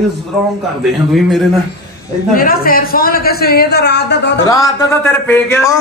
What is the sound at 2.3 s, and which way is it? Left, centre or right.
A man's voice, left.